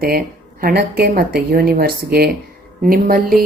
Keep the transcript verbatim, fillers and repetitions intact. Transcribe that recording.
ಹಣಕ್ಕೆ ಮತ್ತು ಯೂನಿವರ್ಸ್ಗೆ ನಿಮ್ಮಲ್ಲಿ.